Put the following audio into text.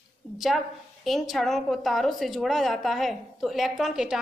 जब इन छड़ों को तारों से जोड़ा जाता है तो इलेक्ट्रॉन के।